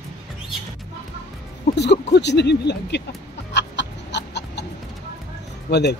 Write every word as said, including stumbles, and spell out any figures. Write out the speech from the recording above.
उसको कुछ नहीं मिला क्या? वो देख।